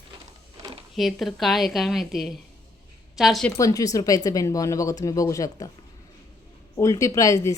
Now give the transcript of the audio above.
हे तर काय आहे काय माहिती आहे. 425 रुपयाचं बहीण भावांनो, बघा, तुम्ही बघू शकता, उलटी प्राईस.